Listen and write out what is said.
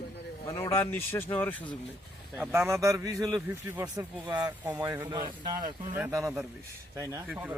মানে ওটা আর নিঃশ্বাস নেওয়ার সুযোগ নেই। আর দানাদার বিষ হলো 50% পোকা কমায় হলো দানাদার বিষ। তাই না? 50।